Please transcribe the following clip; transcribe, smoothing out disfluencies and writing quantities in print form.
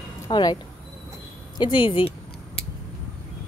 All right. It's easy.